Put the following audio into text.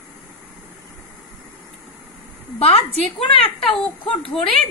বা যে কোনো একটা অক্ষর ধরে।